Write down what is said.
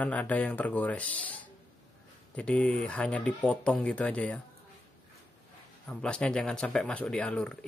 Ada yang tergores. Jadi hanya dipotong gitu aja ya. Amplasnya jangan sampai masuk di alur.